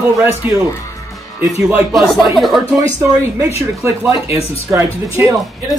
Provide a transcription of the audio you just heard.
Rescue. If you like Buzz Lightyear or Toy Story, make sure to click like and subscribe to the channel. And